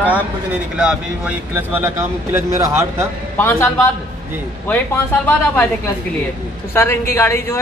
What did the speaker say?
काम कुछ नहीं निकला अभी, वही क्लच वाला काम, क्लच मेरा हार्ड था। 5 साल बाद? जी। वही 5 साल बाद आप आए थे क्लच के लिए। तो सर इनकी गाड़ी जो